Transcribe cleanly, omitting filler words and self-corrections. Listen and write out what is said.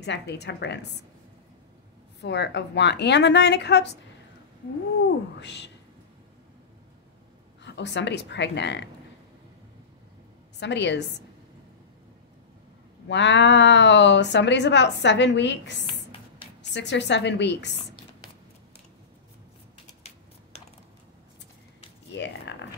Exactly, Temperance. Four of Wands and the Nine of Cups. Ooh. Oh, somebody's pregnant. Somebody is. Wow. Somebody's about 7 weeks. 6 or 7 weeks. Yeah.